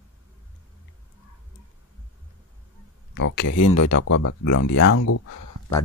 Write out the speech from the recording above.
Okay, hii ndo itakuwa background yangu.